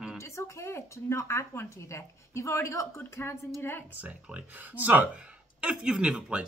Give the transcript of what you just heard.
It's okay to not add one to your deck. You've already got good cards in your deck. Exactly. Yeah. So, if you've never played